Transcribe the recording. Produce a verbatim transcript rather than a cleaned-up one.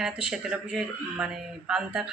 তো শীতলা পুজোর মানে পান্তা।